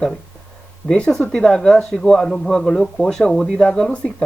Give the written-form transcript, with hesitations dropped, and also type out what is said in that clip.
ದೇಶ ಸುತ್ತಿದಾಗ ಸಿಗುವ ಅನುಭವಗಳು ಕೋಶ ಓದಿದಾಗಲೂ ಸಿಗ್ತವೆ.